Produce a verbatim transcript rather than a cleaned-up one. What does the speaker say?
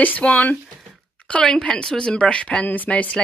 This one, colouring pencils and brush pens mostly.